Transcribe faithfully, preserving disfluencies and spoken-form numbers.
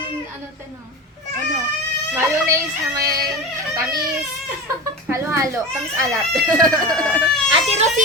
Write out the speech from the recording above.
Ano tanong? Ano? Mayonnaise na may tamis. Halo-halo. Tamis alat. Ate Rosie.